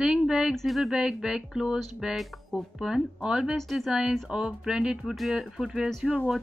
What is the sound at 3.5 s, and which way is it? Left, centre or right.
Speech, centre.